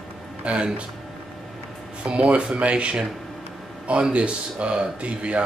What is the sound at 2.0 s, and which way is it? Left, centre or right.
Speech, right.